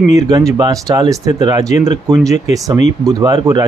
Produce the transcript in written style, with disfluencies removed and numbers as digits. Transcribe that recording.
मीरगंज बांसटाल स्थित राजेंद्र कुंज के समीप बुधवार को